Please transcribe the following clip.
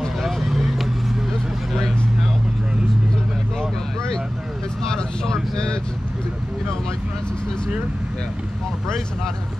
This one breaks out. So when you go over a break, it's not a sharp edge. You know, like for instance this here. Yeah. On a brazing, I'd have to